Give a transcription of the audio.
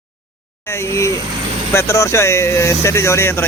ഈ ഇപ്പം എത്ര വർഷമായി എസ്റ്റേറ്റ് ജോലി ചെയ്യാൻ തുടങ്ങി?